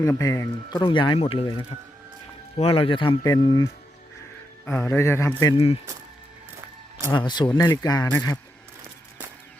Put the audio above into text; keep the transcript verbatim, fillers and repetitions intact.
กำแพงก็ต้องย้ายหมดเลยนะครับ เพราะว่าเราจะทำเป็น เอ่อเราจะทำเป็น เอ่อสวนนาฬิกานะครับ